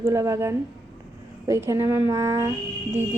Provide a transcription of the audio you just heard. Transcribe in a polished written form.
বাগান। ওইখানে আমার মা, দিদি।